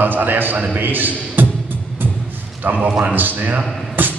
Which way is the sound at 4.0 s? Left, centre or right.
Right.